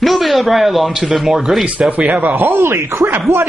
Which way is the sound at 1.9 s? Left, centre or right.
Right.